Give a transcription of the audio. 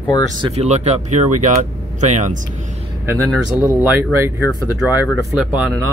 Of course, if you look up here, we got fans. And then there's a little light right here for the driver to flip on and